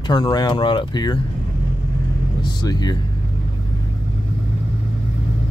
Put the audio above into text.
Turn around right up here. Let's see here.